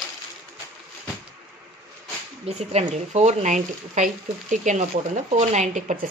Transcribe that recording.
Vichitra material 490, 550க்கு நம்ம போட்டிருந்தோம். 490க்கு purchase.